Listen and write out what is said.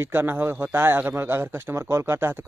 करना होता है। अगर कस्टमर कॉल करता है तो।